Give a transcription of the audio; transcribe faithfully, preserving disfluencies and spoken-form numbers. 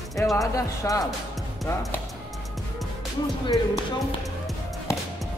Ela agachado, tá? Um joelho no chão.